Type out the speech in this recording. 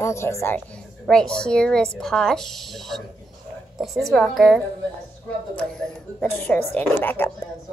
Okay, sorry. Right here is Posh. This is Rocker. Let's try standing back up.